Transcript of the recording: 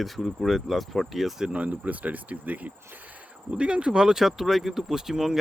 শুরু করে last 40 ইয়ার্সের নরেন্দ্রপুরের statistics দেখি, অধিকাংশ ভালো ছাত্ররাই কিন্তু পশ্চিমবঙ্গে।